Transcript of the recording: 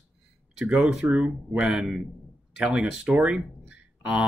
to go through when telling a story.